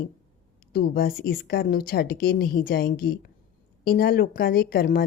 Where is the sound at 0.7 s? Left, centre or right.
Left.